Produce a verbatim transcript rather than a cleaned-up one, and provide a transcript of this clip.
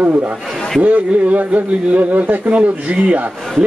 Le, le, la, la, la tecnologia, le